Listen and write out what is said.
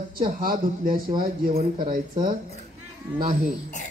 स्वच्छ हात धुतल्याशिवाय जेवण करायचं नाही.